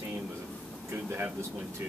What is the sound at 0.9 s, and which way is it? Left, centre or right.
Speech, right.